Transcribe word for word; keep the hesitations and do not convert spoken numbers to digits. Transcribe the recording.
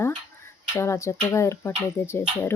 చాలా చక్కగా ఏర్పాట్లు అయితే చేశారు.